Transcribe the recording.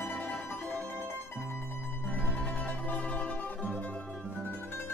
(no speech)